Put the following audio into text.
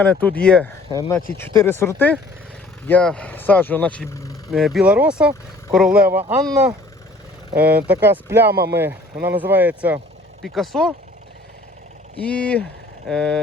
У мене тут є, значить, 4 сорти. Я саджу, значить, Біла Роса, Королева Анна, така з плямами, вона називається Пікассо. І